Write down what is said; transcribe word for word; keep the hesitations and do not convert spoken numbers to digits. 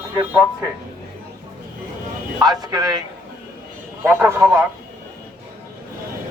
পক্ষে আজকের এই পথসভা।